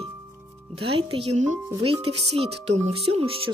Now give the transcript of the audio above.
Дайте йому вийти в світ тому всьому, що